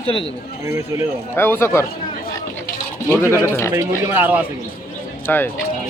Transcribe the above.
চলে যাবে। আমি চলে যাবো। হ্যাঁ, উঁচু কর মুরগি দুটো দেখা। ভাই, মুরগি আমার আরো আছে কিন্তু। তাই?